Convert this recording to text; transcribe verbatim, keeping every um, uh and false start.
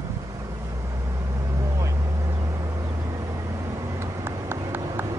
(no speech)